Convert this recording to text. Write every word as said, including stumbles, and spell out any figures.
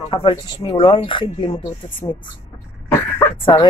אבל תשמעי, הוא לא היחיד בלי מודעות עצמית. לצערנו.